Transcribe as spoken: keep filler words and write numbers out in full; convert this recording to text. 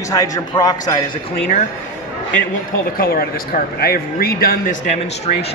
Hydrogen peroxide as a cleaner, and it won't pull the color out of this carpet. I have redone this demonstration.